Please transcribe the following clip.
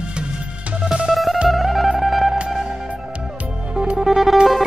(no speech)